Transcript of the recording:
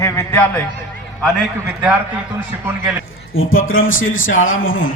हे विद्यालय अनेक विद्यार्थी इथून शिकून गेले. उपक्रमशील शाळा म्हणून.